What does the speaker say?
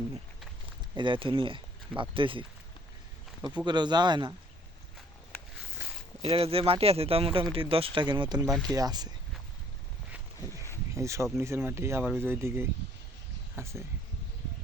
এই জায়গা থেকে নিয়ে ভাবতেছি। ও পুকুরেও যাওয়া হয় না। এই জায়গায় যে মাটি আছে তা মোটামুটি 10 টাকার মতন মাটি আছে। এই সব নিচের মাটি, আবার ওই যে ওইদিকে আছে।